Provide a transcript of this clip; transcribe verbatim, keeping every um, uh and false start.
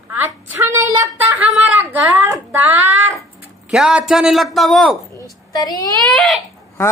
अच्छा नहीं लगता हमारा घर दार. क्या अच्छा नहीं लगता वो? स्त्री.